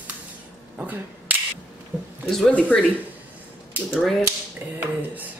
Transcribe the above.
Okay. It's really pretty with the red. It is.